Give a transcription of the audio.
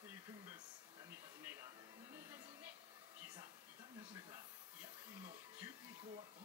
ていくんです。痛み始めが飲み始め。膝痛み始めたら医薬品のキューピーコーワ。